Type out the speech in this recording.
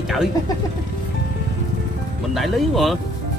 Trời. Mình đại lý mà.